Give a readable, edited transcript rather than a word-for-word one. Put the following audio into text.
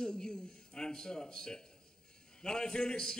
You. I'm so upset. Now, if you'll excuse